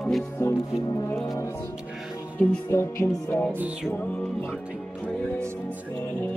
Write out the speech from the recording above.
Something else. Been stuck inside this room like a prison.